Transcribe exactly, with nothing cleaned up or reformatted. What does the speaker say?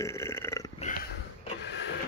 And